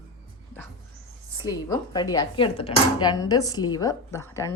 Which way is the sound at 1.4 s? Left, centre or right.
Centre.